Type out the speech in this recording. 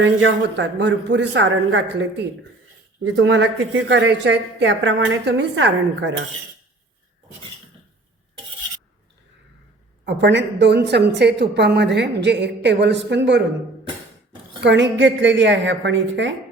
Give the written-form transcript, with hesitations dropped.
करंज्या होतात, भरपूर सारण घातले ती, म्हणजे तुम्हाला किती करायचे आहेत त्याप्रमाणे तुम्ही सारण करा. आपण 2 चमचे तुपामध्ये म्हणजे 1 टेबलस्पून भरून कणिक घेतलेली आहे आपण इथे.